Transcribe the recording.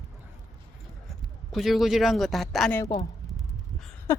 구질구질한 거 다 따내고.